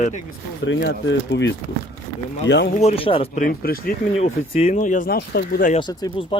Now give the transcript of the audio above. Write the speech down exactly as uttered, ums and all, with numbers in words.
Прийняти повістку. Я вам говорю ще раз, при- пришліть мені офіційно, я знав, що так буде, я все цей бус бачив.